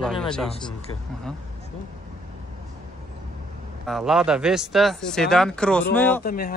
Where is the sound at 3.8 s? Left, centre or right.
Centre.